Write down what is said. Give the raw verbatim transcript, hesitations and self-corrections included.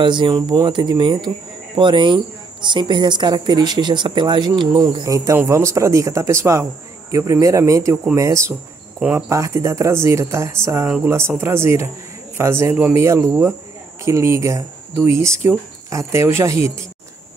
Fazer um bom atendimento, porém sem perder as características dessa pelagem longa. Então vamos para a dica, tá, pessoal? Eu primeiramente eu começo com a parte da traseira, tá? Essa angulação traseira, fazendo uma meia lua que liga do isquio até o jarrete.